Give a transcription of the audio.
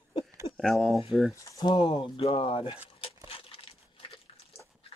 Al Oliver. Oh, God.